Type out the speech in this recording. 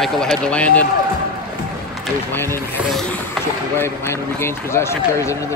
Michael ahead to Landon. Here's Landon, had it chipped away, but Landon regains possession, carries it into the